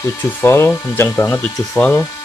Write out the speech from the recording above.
7 volt, kencang banget 7 volt.